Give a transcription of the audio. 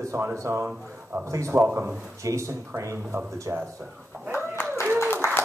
This on his own. Please welcome Jason Crane of the Jazz Center.